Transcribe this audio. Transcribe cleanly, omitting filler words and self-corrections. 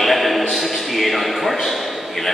1168 on course.